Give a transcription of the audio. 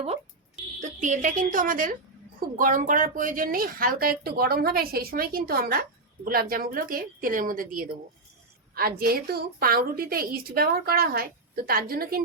তো তেলটা কিন্তু আমাদের খুব গরম করার প্রয়োজন নেই, হালকা একটু গরম হবে সেই সময় কিন্তু আমরা গোলাপজামগুলোকে তেলের মধ্যে দিয়ে দেবো। আর যেহেতু পাউরুটিতে ইস্ট ব্যবহার করা হয়, তো তার জন্য কিন্তু